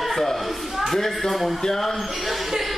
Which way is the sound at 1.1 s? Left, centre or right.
Centre.